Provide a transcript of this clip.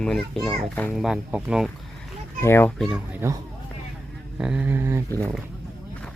ມື້ນີ້ພີ່ນ້ອງເອີຍ ທາງบ้านຂອงน้องแพรวพี่น้องเอ้ยเนาะ พี่น้องเอ้ย